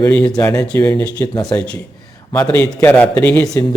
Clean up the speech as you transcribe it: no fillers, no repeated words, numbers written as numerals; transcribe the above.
वेळी ही जाण्याची वेळ निश्चित नसायची. मात्र इतक्या रात्रीही सिंधू.